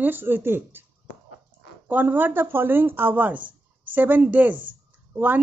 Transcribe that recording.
Minutes with it. Convert the following hours, 7 days, 1.